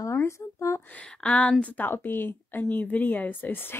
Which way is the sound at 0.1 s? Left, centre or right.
Left.